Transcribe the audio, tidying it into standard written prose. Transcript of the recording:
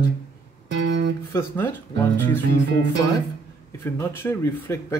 Fifth note, 1, 2, 3, 4, 5. If you're not sure, reflect back.